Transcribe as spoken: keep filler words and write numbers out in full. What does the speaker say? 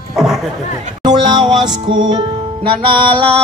Nu lawas ku nanala.